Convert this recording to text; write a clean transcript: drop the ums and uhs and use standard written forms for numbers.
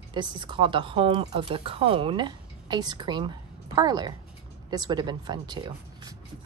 This is called the Home of the Cone Ice Cream Parlor. This would have been fun too.